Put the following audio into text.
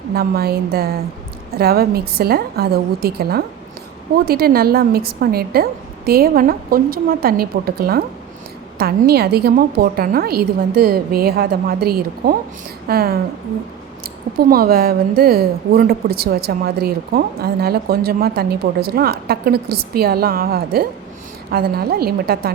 நம்ம இந்த ரவை மிக்ஸில் அதை ஊற்றிக்கலாம். ஊற்றிட்டு நல்லா மிக்ஸ் பண்ணிவிட்டு தேவைன்னா கொஞ்சமாக தண்ணி போட்டுக்கலாம். தண்ணி அதிகமாக போட்டோன்னா இது வந்து வேகாத மாதிரி இருக்கும். உப்புமாவை வந்து உருண்டை பிடிச்சி வச்ச மாதிரி இருக்கும். அதனால் கொஞ்சமாக தண்ணி போட்டு வச்சுக்கலாம். டக்குன்னு கிறிஸ்பியாலாம் ஆகாது. அதனால் லிமிட்டாக தண்ணி.